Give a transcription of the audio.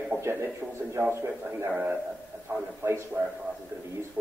Object literals in JavaScript. I think they're a time and a place where a class is going to be useful.